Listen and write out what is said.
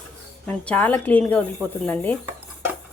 మనకి చాలా క్లీన్గా వదిలిపోతుందండి.